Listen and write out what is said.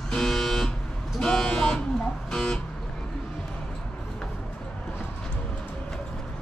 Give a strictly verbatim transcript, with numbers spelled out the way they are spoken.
上に参ります。